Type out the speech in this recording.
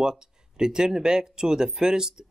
What? Return back to the first.